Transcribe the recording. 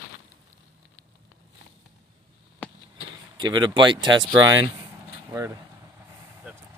Give it a bite test, Brian. Word.